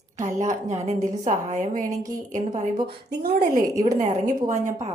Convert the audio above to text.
അല്ല, ഞാൻ എന്തെങ്കിലും സഹായം വേണമെങ്കിൽ എന്ന് പറയുമ്പോൾ നിങ്ങളോടല്ലേ ഇവിടുന്ന് ഇറങ്ങി പോവാൻ ഞാൻ.